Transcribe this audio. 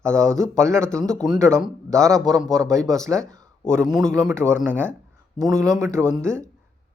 அதாவது பல்லடத்துலேருந்து குண்டடம் தாராபுரம் போகிற பைபாஸில் ஒரு 3 கிலோமீட்டர் வரணுங்க. 3 கிலோமீட்டர் வந்து.